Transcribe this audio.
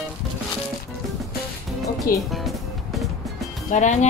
Okey. Barangan.